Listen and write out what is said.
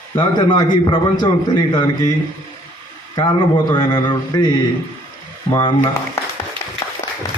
లేకపోతే నాకు ఈ ప్రపంచం తెలియటానికి కారణభూతమైనటువంటి మా అన్న.